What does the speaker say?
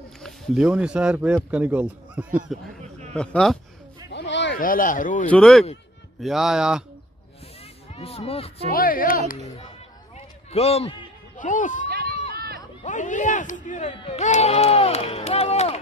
Leonie Saher Beb, kann ich Gold. Salah, ruhig. Zurück. Ja, ja. Was macht sie? Komm! Schuss!